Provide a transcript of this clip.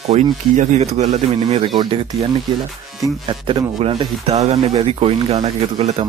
Coin කීයක් එකතු කරලාද මෙන්න මේ රෙකෝඩ් එක තියන්නේ කියලා. ඉතින් ඇත්තටම ඔයගොල්ලන්ට හිතාගන්න බැරි කොයින් ගාණක් එකතු කරලා.